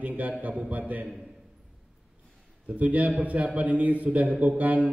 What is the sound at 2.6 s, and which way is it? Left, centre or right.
A man's voice, right.